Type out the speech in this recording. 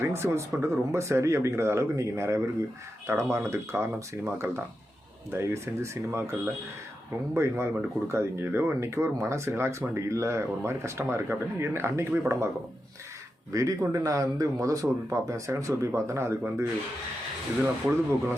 Drinks use பண்ணுறது ரொம்ப சரி அப்படிங்கிற அளவுக்கு இன்றைக்கி நிறைய பேருக்கு தடமாறினதுக்கு காரணம் சினிமாக்கள் தான். தயவு செஞ்சு சினிமாக்களில் ரொம்ப இன்வால்மெண்ட் கொடுக்காதீங்க. ஏதோ இன்றைக்கி ஒரு மனசு ரிலாக்ஸ்மெண்ட் இல்லை, ஒரு மாதிரி கஷ்டமாக இருக்குது அப்படின்னா என்ன அன்றைக்கி போய் படம் பார்க்கணும். வெறி கொண்டு நான் வந்து மொதல் ஷோ போய் பார்ப்பேன், செகண்ட் ஷோ போய் பார்த்தேன்னா அதுக்கு வந்து இதெல்லாம் பொழுதுபோக்குலாம்.